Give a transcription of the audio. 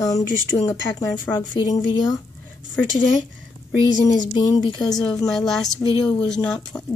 Just doing a Pacman frog feeding video for today. Reason is being because of my last video was not.